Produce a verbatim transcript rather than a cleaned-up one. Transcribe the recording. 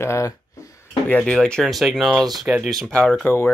Uh, we gotta do like turn signals, gotta do some powder coat work.